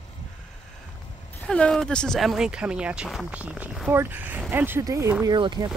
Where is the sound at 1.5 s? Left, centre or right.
Centre.